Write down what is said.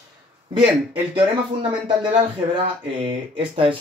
Bien, el teorema fundamental del álgebra, esta es